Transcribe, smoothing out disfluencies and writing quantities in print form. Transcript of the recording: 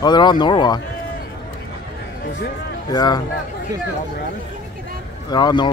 Oh, they're all Norwalk. Is it? Yeah. They're all Norwalk.